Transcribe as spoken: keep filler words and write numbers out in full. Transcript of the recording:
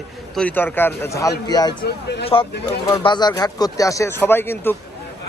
তরি তরকার, ঝাল, পেঁয়াজ সব বাজার ঘাট করতে আসে সবাই কিন্তু।